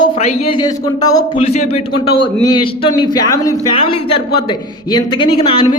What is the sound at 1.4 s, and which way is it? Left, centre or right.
Speech, left.